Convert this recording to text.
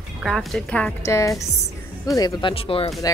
Grafted cactus. Ooh, they have a bunch more over there.